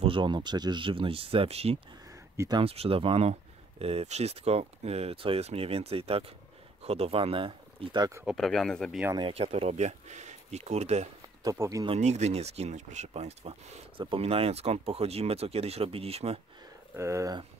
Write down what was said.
Wożono przecież żywność ze wsi i tam sprzedawano wszystko, co jest mniej więcej tak hodowane i tak oprawiane, zabijane, jak ja to robię. I kurde, to powinno nigdy nie zginąć, proszę Państwa. Zapominając, skąd pochodzimy, co kiedyś robiliśmy.